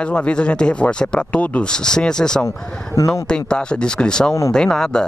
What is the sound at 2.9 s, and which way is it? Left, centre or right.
Speech, left.